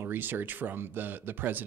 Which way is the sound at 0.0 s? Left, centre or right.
Right.